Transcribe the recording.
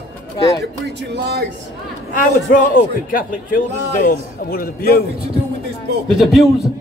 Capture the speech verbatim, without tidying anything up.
Right. You're preaching lies. I was brought up in Catholic Children's Home and was abused. Nothing to do with this book. There's abuse.